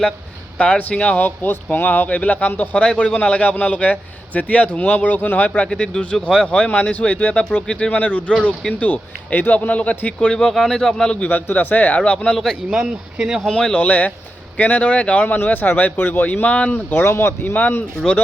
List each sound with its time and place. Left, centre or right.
0.6 s speech: left
1.2 s speech: left
2.8 s speech: centre
5.6 s speech: centre
10.2 s speech: centre
11.1 s speech: left
12.7 s speech: centre
13.5 s speech: centre
16.7 s speech: left
17.5 s speech: left